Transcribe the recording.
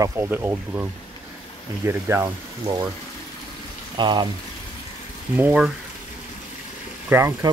Off all the old bloom and get it down lower. More ground cover.